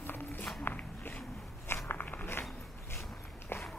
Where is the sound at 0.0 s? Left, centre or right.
Left.